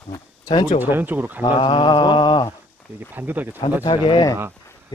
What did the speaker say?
자연적으로. 자연적으로 갈라지면서 이게 반듯하게 반듯하게. 작아지지 않았나.